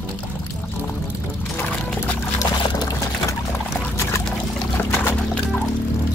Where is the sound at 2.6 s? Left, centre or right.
Left.